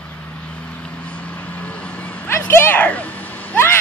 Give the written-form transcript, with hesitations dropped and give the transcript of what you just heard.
I'm scared!